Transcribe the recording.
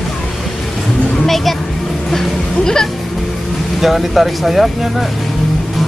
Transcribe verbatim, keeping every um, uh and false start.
Oh my God. Jangan ditarik sayapnya, Nak.